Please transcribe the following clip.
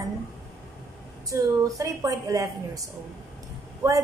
To 3.11 years old. While